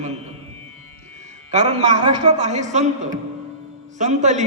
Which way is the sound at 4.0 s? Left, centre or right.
Centre.